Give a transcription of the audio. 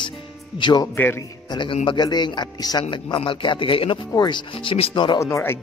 Joe Berry. Talagang magaling at isang nagmamahal kay Ate Guy. And of course, si Miss Nora Aunor ay